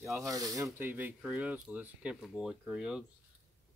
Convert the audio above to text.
Y'all heard of MTV Cribs? Well, this is Kemper Boy Cribs.